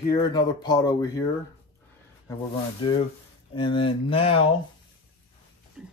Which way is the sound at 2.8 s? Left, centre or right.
Centre.